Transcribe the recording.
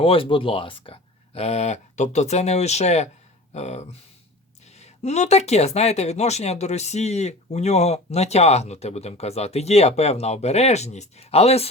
Ось, будь ласка. Тобто це не лише. Ну, таке, знаєте, відношення до Росії у нього натягнуте, будемо казати. Є певна обережність, але.